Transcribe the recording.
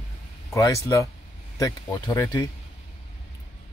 Chrysler Tech Authority.